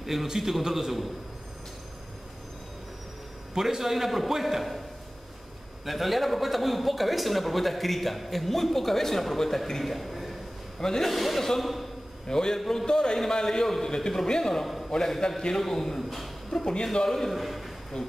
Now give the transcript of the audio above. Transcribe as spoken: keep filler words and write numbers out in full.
No existe contrato seguro. Por eso hay una propuesta. En realidad la propuesta muy pocas veces es una propuesta escrita. Es muy pocas veces una propuesta escrita. La mayoría de las propuestas son, me voy al productor, ahí nomás le digo, le estoy proponiendo, ¿no? Hola, ¿qué tal? Quiero con, proponiendo algo y el productor.